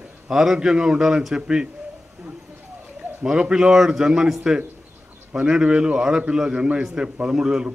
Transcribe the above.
ఆరోగ్యంగా ఉండాలని చెప్పి మగపిల్లవాడు జన్మనిస్తే 12,000, ఆడపిల్ల జన్మ ఇస్తే 13,000.